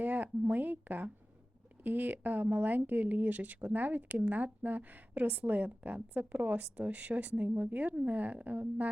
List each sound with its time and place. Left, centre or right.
0.0 s a woman's voice: right